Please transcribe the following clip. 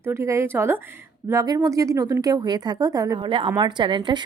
তো ঠিক আছে, চলো, ব্লগের মধ্যে যদি নতুন কেউ হয়ে থাকো তাহলে আমার চ্যানেলটা।